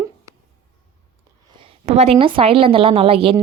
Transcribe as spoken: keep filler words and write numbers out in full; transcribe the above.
இப்போ பார்த்திங்கன்னா சைடில் இருந்தெல்லாம் நல்லா எண்ணெய்.